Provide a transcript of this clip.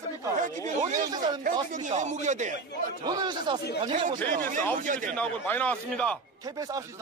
어느 뉴스에서 나왔습니까? 왜 묵여야 돼? 어느 뉴스에서 나왔습니까? 얘기해보세요. KBS 9시 뉴스 나오고 많이 나왔습니다. KBS 9시.